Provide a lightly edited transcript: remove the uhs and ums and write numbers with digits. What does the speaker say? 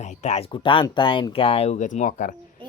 नाही ताज कुठं आणताय आणि काय उगाच मोकार.